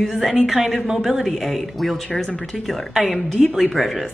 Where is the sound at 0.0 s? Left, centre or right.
Centre.